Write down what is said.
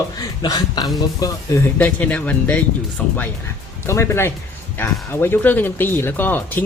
เนาะตามงบก็เออได้แค่นี้มันได้อยู่2ใบอะนะก็ไม่เป็นไรเอาไว้ยกเลิกการโจมตีแล้วก็ทิ้ง